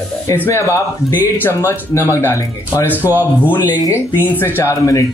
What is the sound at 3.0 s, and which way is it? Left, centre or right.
Speech, right.